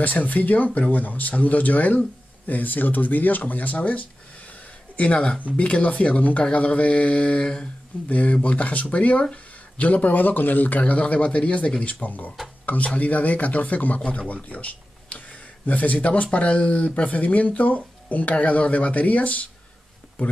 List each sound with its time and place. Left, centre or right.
0.0 s speech: left
10.8 s speech: left